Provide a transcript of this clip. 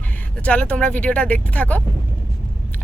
তো চলো তোমরা ভিডিওটা দেখতে থাকো।